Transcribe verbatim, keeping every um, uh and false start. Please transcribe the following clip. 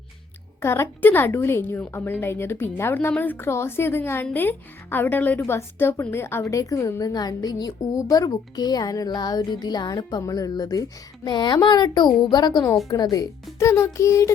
Correct നടുവിലേഞ്ഞു നമ്മളുണ്ടായിരുന്നത്. പിന്നെ അവിടെ നമ്മൾ ക്രോസ് ചെയ്തെങ്ങാണ്ട് അവിടെ ഉള്ളൊരു ബസ് സ്റ്റോപ്പ് ഉണ്ട്, അവിടേക്ക് നിന്നെങ്ങാണ്ട് ഇനി ഊബർ ബുക്ക് ചെയ്യാനുള്ള ആ ഒരു ഇതിലാണ് ഇപ്പം നമ്മളുള്ളത്. മാമാണ് കേട്ടോ ഊബറൊക്കെ നോക്കണത്. എത്ര നോക്കിയിട്ട്.